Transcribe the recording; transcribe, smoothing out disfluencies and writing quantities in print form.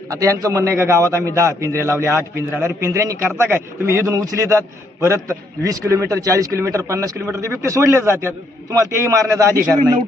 आता यांचं म्हणणं आहे का गावात आम्ही 10 पिंजरे लावले, 8 पिंजरे लावले. अरे पिंजऱ्यांनी करता काय तुम्ही? इथून उचलितात, परत 20 kilometre, 40 kilometre, 50 kilometre ते बिबटे सोडले जातात. तुम्हाला तेही मारण्याचा अधिकार नाही.